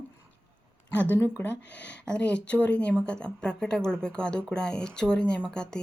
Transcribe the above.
ಅದನ್ನು ಕೂಡ ಅಂದರೆ ಹೆಚ್ಚುವರಿ ನೇಮಕಾತಿ ಪ್ರಕಟಗೊಳ್ಳಬೇಕು. ಅದು ಕೂಡ ಹೆಚ್ಚುವರಿ ನೇಮಕಾತಿ.